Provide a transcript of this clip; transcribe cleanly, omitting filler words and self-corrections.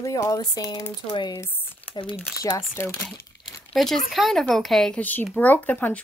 All the same toys that we just opened, which is kind of okay because she broke the punch.